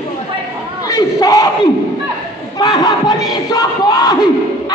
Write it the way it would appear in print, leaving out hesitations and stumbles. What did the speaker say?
Me sobe! Mas rapaz, me socorre!